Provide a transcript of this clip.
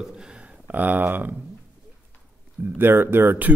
There are two